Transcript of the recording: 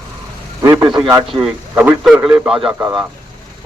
VP Singh ஆட்சியை கவிழ்த்தவர்களே பாஜக தான்.